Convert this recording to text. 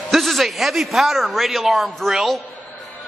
This is a heavy pattern radial arm drill.